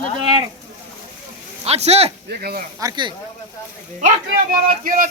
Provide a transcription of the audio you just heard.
800. 1000. RK. 11, 12, 13.